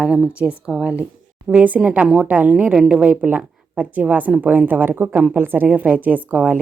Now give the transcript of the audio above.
బాగా మిక్స్ చేసుకోవాలి. వేసిన టమోటాలని రెండు వైపులా పచ్చి వాసన పోయేంత వరకు కంపల్సరీగా ఫ్రై చేసుకోవాలి.